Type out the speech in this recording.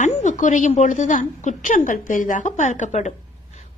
அன்பு குறையும் பொழுதுதான் குற்றங்கள் பெரிதாக பார்க்கப்படும்.